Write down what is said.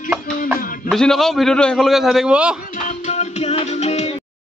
বেছি নকওঁ, ভিডিঅ'টো শেষলৈকে চাই থাকিব।